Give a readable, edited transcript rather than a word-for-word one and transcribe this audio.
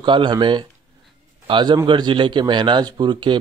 कल हमें आजमगढ़ जिले के मेहनाजपुर के